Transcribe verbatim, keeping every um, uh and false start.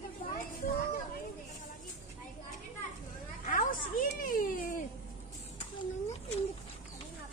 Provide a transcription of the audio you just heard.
Awas ini.